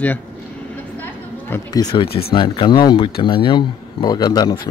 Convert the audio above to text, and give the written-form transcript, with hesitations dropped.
Подписывайтесь на этот канал, будьте на нем. Благодарность.